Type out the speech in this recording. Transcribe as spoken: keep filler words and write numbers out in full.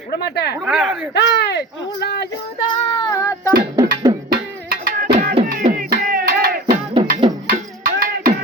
விட மாட்டேன். விட முடியாது. டேய், சூலாயுதா.